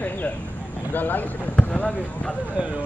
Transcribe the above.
Enggak. Enggak lagi sih. Enggak lagi.